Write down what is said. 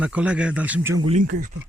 Na kolegę w dalszym ciągu linkę już pod